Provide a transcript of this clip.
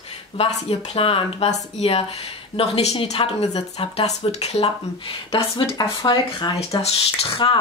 Was ihr plant, was ihr noch nicht in die Tat umgesetzt habt, das wird klappen. Das wird erfolgreich, das strahlt.